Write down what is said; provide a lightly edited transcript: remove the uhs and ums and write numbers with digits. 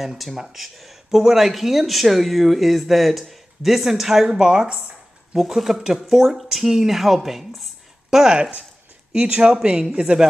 Too much. But what I can show you is that this entire box will cook up to 14 helpings, but each helping is about